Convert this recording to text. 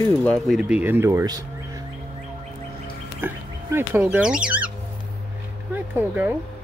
Too lovely to be indoors. Hi, Pogo. Hi, Pogo.